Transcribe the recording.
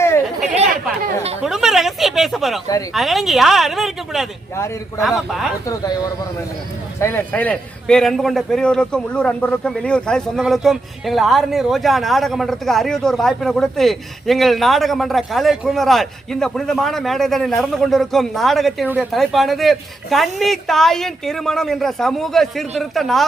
சரியா இருப்பா. குடும்ப ரகசியம் பேச போறோம். சரி. அதனால இங்க யாருமே இருக்க கூடாது. யாரும் இருக்கக்கூடாது. ஆமாப்பா. உத்தரவு தாய், ஒரு புறம் இல்லைங்க. Silent silent. பேர் அன்பு கொண்ட பெரியோர்களுக்கும் உள்ளூர் அன்பர்களுக்கும் வெளியூர் கலை சொந்தங்களுக்கும் எங்கள் ஆரணி ரோஜா நாடக மன்றத்துக்கு அரியதோர் வாய்ப்பினை கொடுத்து எங்கள் நாடக மன்ற கலை குழுவினரால் இந்த புனிதமான மேடைதனை நடந்து கொண்டிருக்கும் நாடகத்தினுடைய தலைப்பானது கன்னி தாயின் திருமணம் என்ற சமூக சீர்திருத்த.